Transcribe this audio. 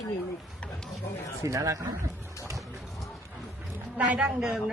นี่ สีน่ารัก ลายดั้งเดิม。